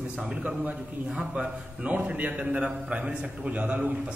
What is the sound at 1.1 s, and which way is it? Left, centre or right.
A man's voice, centre.